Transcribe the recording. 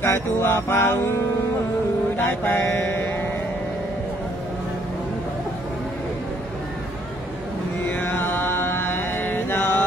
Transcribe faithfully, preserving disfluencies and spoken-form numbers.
Cái tua phao đại bè.